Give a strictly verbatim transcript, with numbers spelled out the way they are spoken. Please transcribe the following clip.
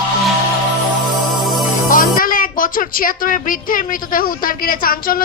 অন্ডালে এক বছর ছিয়াত্তরের বৃদ্ধের মৃতদেহ উদ্ধার ঘিরে চাঞ্চল্য।